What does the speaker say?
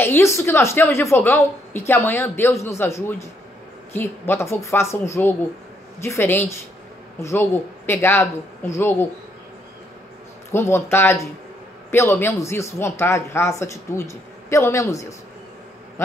É isso que nós temos de Fogão e que amanhã Deus nos ajude, que Botafogo faça um jogo diferente, um jogo pegado, um jogo com vontade, pelo menos isso, vontade, raça, atitude, pelo menos isso.